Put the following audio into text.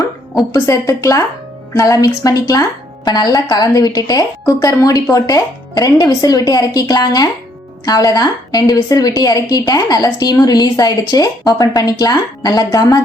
உப்பு சேர்த்துக்கலாம். நல்லா மிக்ஸ் பண்ணிக்கலாம். இப்போ நல்லா கலந்து விட்டுட்டு குக்கர் மூடி போட்டு 2 விசில் விட்டு இறக்கிக்கலாங்க. அவ்வளோதான், 2 விசில் விட்டு இறக்கிட்டேன். நல்லா ஸ்டீமும் ரிலீஸ் ஆயிடுச்சு. ஓப்பன் பண்ணிக்கலாம். நல்லா கம